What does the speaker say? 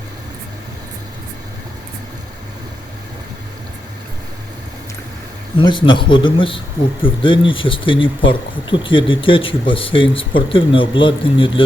Ми знаходимось у південній частині парку. Тут є дитячий басейн, спортивне обладнання для